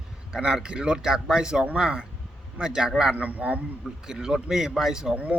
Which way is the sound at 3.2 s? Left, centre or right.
Right.